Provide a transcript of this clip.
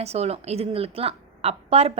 சோளம் இதுங்களுக்கெலாம் அப்பாற்ப.